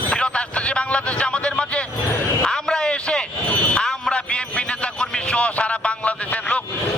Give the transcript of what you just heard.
ফেরত আসতেছে বাংলাদেশে আমাদের মাঝে। আমরা এসে আমরা বিএনপি নেতা কর্মী সহ সারা বাংলাদেশের লোক।